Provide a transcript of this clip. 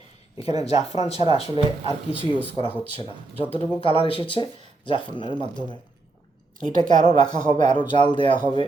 এখানে জাফরান ছাড়া আসলে আর কিছু ইউজ করা হচ্ছে না। যতটুকু কালার এসেছে জাফরানের মাধ্যমে। এটাকে আরও রাখা হবে, আরও জাল দেওয়া হবে।